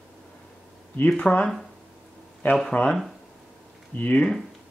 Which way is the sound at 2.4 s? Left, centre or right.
Left.